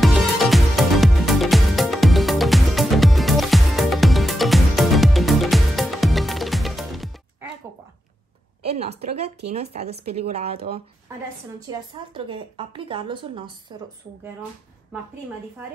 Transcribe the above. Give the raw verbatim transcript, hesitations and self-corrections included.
Ecco qua. E il nostro gattino è stato spellicolato. Adesso non ci resta altro che applicarlo sul nostro sughero. Ma prima di fare